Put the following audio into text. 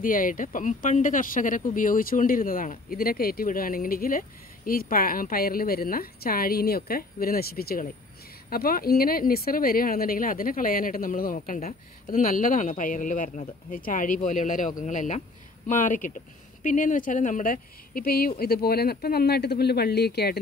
ആയിട്ട് പണ്ട് കർഷകരൊക്കെ ഉപയോഗിച്ചുകൊണ്ടിരുന്നതാണ്. ഇതിനെ കയറ്റി വിടുകയാണെങ്കിൽ ഈ പയറിൽ വരുന്ന ചാഴീനെയൊക്കെ ഇവർ നശിപ്പിച്ച് കളയും. അപ്പോൾ ഇങ്ങനെ നിസർ വരികയാണെന്നുണ്ടെങ്കിൽ അതിനെ കളയാനായിട്ട് നമ്മൾ നോക്കണ്ട, അത് നല്ലതാണ് പയറിൽ വരുന്നത്. ഈ ചാഴി പോലെയുള്ള രോഗങ്ങളെല്ലാം മാറിക്കിട്ടും. പിന്നെയെന്ന് വെച്ചാൽ നമ്മുടെ ഇപ്പോൾ ഈ ഇതുപോലെ ഇപ്പം നന്നായിട്ട് ഇതുപോലെ വള്ളിയൊക്കെ ആയിട്ട്.